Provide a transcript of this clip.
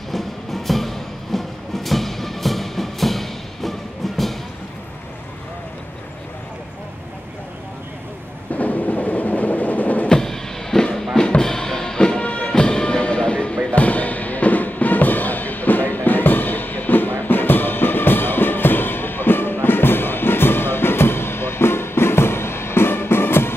(no speech)